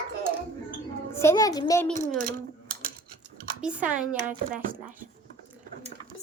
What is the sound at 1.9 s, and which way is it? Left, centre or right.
Speech, right.